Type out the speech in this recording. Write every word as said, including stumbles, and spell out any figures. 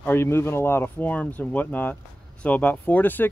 Are you moving a lot of forms and whatnot? So about four to six.